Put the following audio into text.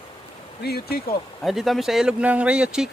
Rio Chico. Ay, dito kami sa ilog ng Rio Chico.